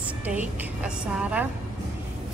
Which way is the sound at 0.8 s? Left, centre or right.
Centre.